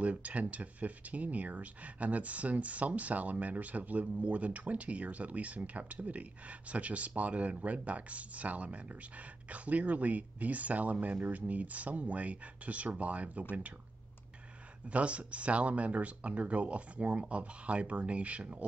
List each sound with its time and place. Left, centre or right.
0.0 s speech: right
14.9 s speech: right